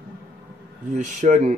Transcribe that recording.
You shouldn't.